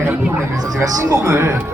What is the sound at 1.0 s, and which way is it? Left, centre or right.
Speech, right.